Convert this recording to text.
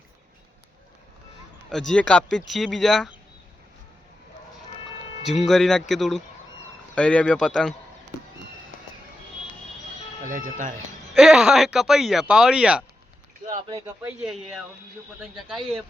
હજી એક કાપી જ છીએ બીજા. ઝૂમ કરી નાખીએ થોડું. અરે, બે પતંગ. અલે, જતા રે. એ હા, કપાઈ ગયા પાવડિયા. તો આપણે કપાઈ જઈએ, હવે બીજું પતંગ ચકાઈએ.